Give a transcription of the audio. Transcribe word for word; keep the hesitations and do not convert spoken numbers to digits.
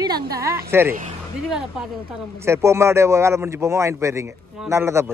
வீடு அங்கே. சரி. கிரிவல பாதை தான். சரி, போகும்போது அப்படியே வேலை முடிஞ்சு போகும்போது வாங்கிட்டு போயிடுறீங்க. நல்லதாக.